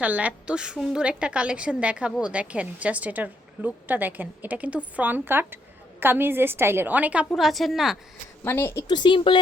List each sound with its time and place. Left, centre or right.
0.0 s a woman's voice: right
6.9 s a woman's voice: right
7.3 s a woman's voice: centre
8.4 s a woman's voice: left